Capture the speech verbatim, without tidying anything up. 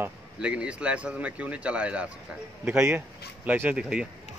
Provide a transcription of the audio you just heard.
लेकिन इस लाइसेंस में क्यों नहीं चलाया जा सकता है? दिखाइए लाइसेंस दिखाइए।